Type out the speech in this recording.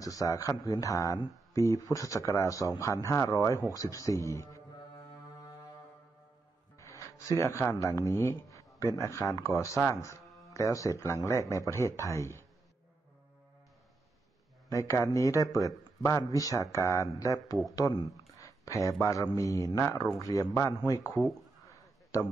ศึกษาขั้นพื้นฐาน ปีพุทธศักราช 2564 ซึ่งอาคารหลังนี้เป็นอาคารก่อสร้างแล้วเสร็จหลังแรกในประเทศไทย ในการนี้ได้เปิดบ้านวิชาการและปลูกต้นแผ่บารมีณโรงเรียนบ้านห้วยคุ ตำ